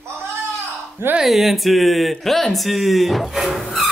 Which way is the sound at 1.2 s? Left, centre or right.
Centre.